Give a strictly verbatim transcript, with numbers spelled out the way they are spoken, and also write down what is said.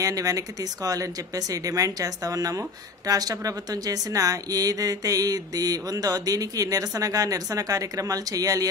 వెనక్కి తీసుకోవాలని చెప్పేసి డిమాండ్ చేస్తూ ఉన్నాము. రాష్ట్ర ప్రభుత్వం చేసిన ఏదైతే ఇది ఉందో దీనికి నిరసనగా నిరసన కార్యక్రమాలు చేయాలి.